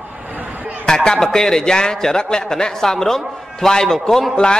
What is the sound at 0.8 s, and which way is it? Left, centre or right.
A man's voice, centre.